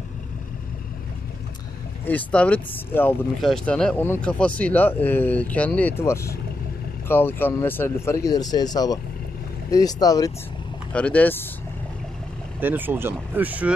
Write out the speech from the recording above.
İstavrit aldım birkaç tane. Onun kafasıyla kendi eti var. Kalkan vesaire lüferi gelirse hesaba. İstavrit, karides, deniz solucanı. Üçü.